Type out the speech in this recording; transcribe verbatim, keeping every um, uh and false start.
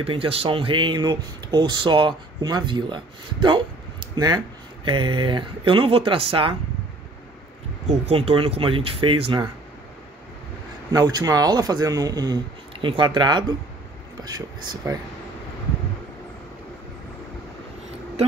Repente é só um reino ou só uma vila. Então, né, é, eu não vou traçar o contorno como a gente fez na, na última aula, fazendo um, um quadrado. Deixa eu ver se vai. Então,